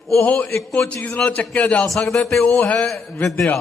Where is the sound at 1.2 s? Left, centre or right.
Centre.